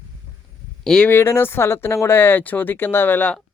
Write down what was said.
ഈ വീടിനും സ്ഥലത്തിനും കൂടെ ചോദിക്കുന്ന വില